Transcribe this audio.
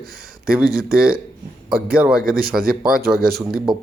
તેવી જ રીતે 11 વાગ્યાથી સાંજે 5 વાગ્યા સુધી.